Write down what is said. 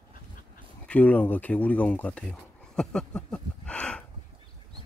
비 올라오니까 개구리가 온 것 같아요.